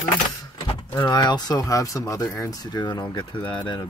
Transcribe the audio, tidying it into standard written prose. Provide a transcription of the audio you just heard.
And I also have some other errands to do, and I'll get to that in a